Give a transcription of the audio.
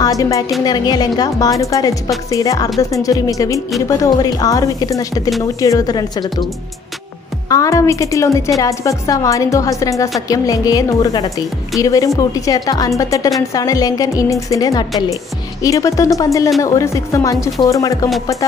ആദ്യം ബാറ്റിംഗിനിറങ്ങിയ ലങ്ക ഭാനുക രജപക്സെയുടെ അർദ്ധ സെഞ്ചുറി മികവിൽ 20 ഓവറിൽ 6 വിക്കറ്റ് നഷ്ടത്തിൽ 170 റൺസെടുത്തു. ആറാം വിക്കറ്റിൽ ഒന്നിച്ച രാജപക്സ വാനിന്ദു ഹസരംഗ സഖ്യം ലങ്കയെ 100 കടത്തി. ഇരുവരും കൂട്ടിച്ചേർത്ത 58 റൺസാണ് ലങ്കൻ ഇന്നിംഗ്സിന്റെ നട്ടെല്ല്. 21 പന്തിൽ നിന്ന് ഒരു സിക്സും 5 ഫോറും അടക്കം 36.